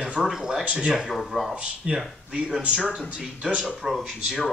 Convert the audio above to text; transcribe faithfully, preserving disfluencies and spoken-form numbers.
The vertical axis Yeah. of your graphs, Yeah. the uncertainty does approach zero.